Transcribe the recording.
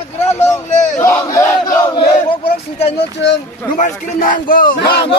Long live! Long live, long live! Kokborok switaino chwng Roman script nango. Nango.